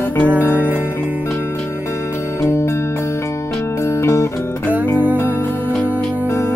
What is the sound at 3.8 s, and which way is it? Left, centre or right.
Music, left.